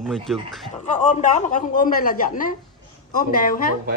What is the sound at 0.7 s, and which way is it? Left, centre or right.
A woman's voice, left.